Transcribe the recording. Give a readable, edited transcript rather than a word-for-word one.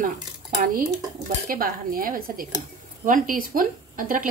पानी उबल के बाहर नहीं आए वैसा देखना। 1 टीस्पून अदरक।